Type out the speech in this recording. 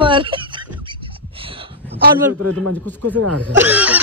अनुहार। यत्रो यत्रो मान्छे कसरी आँट्छ?